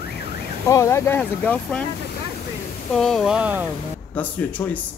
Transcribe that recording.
Oh, that guy has a girlfriend? He has a girlfriend. Oh, wow, man. That's your choice.